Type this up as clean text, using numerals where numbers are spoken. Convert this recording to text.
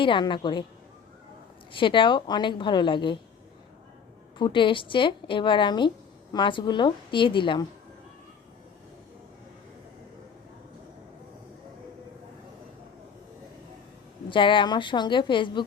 রান্না করে, সেটাও অনেক ভালো লাগে। ফুটে এসছে, এবার আমি মাছগুলো দিয়ে দিলাম। যারা আমার সঙ্গে ফেসবুক